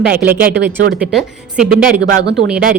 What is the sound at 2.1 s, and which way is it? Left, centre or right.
Speech, right.